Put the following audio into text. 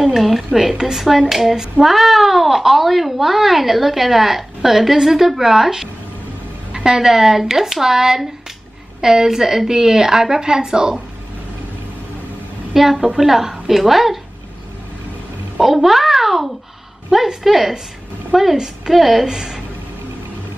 Ni. Wait, this one is, wow, all in one. Look at that. Look, this is the brush. And then this one is the eyebrow pencil. Ya, apa pula? Wait, what? Oh wow! What is this? What is this?